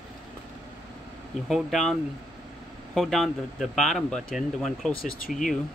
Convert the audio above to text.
You hold down the bottom button, the one closest to you.